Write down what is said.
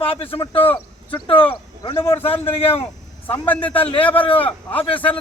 Office చుట్టూ 2-3 సార్లు తిరిగాము. సంబంధిత లేబర్ ఆఫీసర్లు.